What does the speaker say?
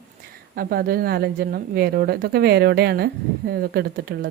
അപ്പോൾ അത് 4-5 എണ്ണം വേരോടെ, ഇതൊക്കെ വേരോടെയാണ് ഇതൊക്കെ എടുത്തിട്ടുള്ളത്.